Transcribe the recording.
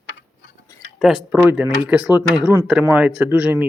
Тест пройдений, і кислотний ґрунт тримається дуже міцно.